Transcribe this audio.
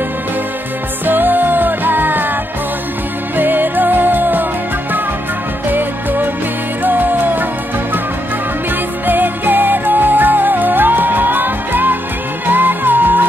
Sola continuerò e dormirò, mi sveglierò, camminerò.